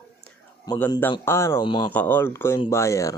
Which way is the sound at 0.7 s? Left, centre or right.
Centre.